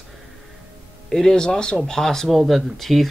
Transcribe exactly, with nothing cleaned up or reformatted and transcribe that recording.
It is also possible that the teeth